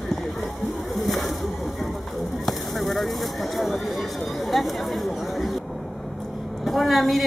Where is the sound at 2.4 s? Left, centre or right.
Centre.